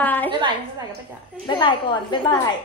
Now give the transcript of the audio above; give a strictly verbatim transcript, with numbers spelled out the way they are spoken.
บ๊ายบายบ๊ายบายกับป้าจ๋า บ๊ายบายก่อนบ๊ายบาย.